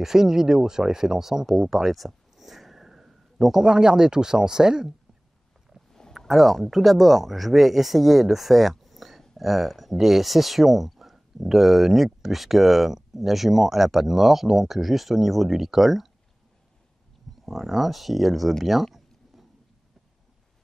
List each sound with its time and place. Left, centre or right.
0.0 s speech: centre
1.4 s a sound: centre
3.6 s speech: centre
5.9 s a sound: centre
6.1 s speech: centre
17.5 s speech: centre
19.3 s vehicle: centre